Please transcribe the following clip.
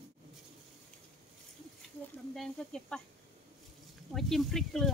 ลูกดำแดงก็เก็บไป ไว้จิ้มพริกเกลือ